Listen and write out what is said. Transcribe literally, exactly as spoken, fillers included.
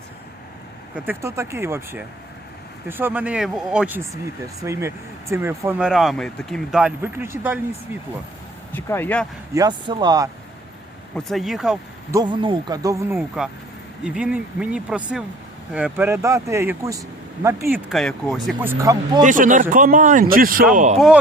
Ти хто такий вообще? Ти що мені в очі світиш своїми цими фонарами, такими даль. Виключи дальнє світло. Чекай, я, я з села. Оце їхав до внука, до внука. І він мені просив е, передати якусь напітка якогось, якусь компоту. Ти що, каже. Наркоман чи що? Компот.